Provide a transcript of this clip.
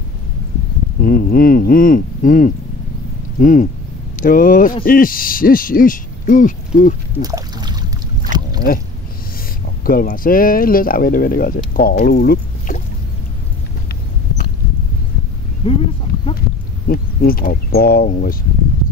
Terus is. Ogol Mas, lho sak wene-wene kok kolu lu. Apa wis.